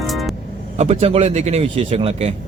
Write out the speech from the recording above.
അപ്പോൾ ചങ്കുളം എന്തൊക്കെയാണ് വിശേഷങ്ങളൊക്കെ?